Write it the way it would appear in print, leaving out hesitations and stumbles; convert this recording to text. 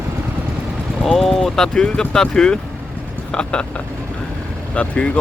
โอ้ตาถือกับตาถือ ตาถือก็